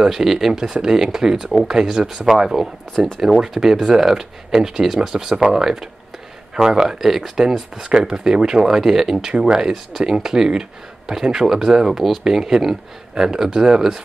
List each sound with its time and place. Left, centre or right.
0.0 s speech: centre
2.0 s speech: right
2.5 s speech: centre
7.0 s speech: centre
8.6 s speech: centre